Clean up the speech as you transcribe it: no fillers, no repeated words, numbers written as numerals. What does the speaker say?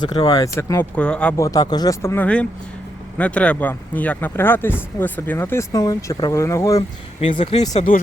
Закривається кнопкою або також жестом ноги. Не треба ніяк напрягатись, ви собі натиснули чи провели ногою. Він закрився дуже.